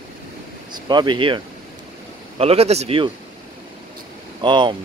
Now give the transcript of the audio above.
It's probably here. But look at this view. Oh.